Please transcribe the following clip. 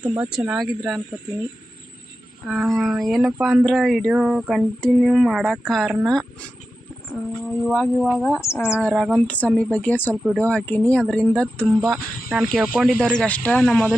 ತುಂಬ ಚೆನ್ನಾಗಿದ್ರ ಅನ್ಕೋತೀನಿ. ಏನಪ್ಪ ಅಂದ್ರೆ ವಿಡಿಯೋ ಕಂಟಿನ್ಯೂ ಮಾಡೋಕೆ ಕಾರಣ, ಇವಾಗ ಇವಾಗ ರಾಘವೇಂದ್ರ ಸ್ವಾಮಿ ಬಗ್ಗೆ ಸ್ವಲ್ಪ ವಿಡಿಯೋ ಹಾಕೀನಿ. ಅದರಿಂದ ತುಂಬ ನಾನು ಕೇಳ್ಕೊಂಡಿದ್ದವ್ರಿಗೆ ಅಷ್ಟೇ. ನಾ ಮೊದಲು.